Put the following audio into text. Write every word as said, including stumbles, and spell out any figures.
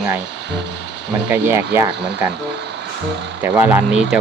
ไง มันก็แยกยากเหมือนกัน แต่ว่า run นี้จะ